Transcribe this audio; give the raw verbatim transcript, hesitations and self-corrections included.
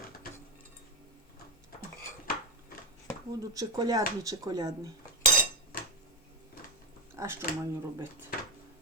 Буду чоколядні, чоколядні. А що маю робити?